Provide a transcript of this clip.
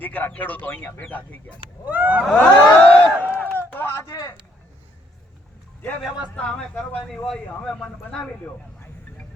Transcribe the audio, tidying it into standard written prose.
દીકરા ખેડૂતો અહીંયા ભેગા થઈ ગયા છે. તો આજે જે વ્યવસ્થા અમે કરવાની હોય, હવે મન બનાવી લ્યો.